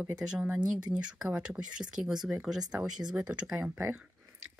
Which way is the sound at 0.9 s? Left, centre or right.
Centre.